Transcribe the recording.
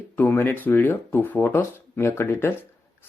2 minutes video, 2 photos, మీ యొక్క details.